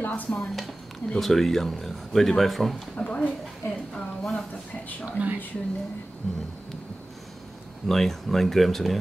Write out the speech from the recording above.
Last month. Looks very young. Yeah. Where did you buy from? I bought it at one of the pet shop in Yishun there. 9 grams only.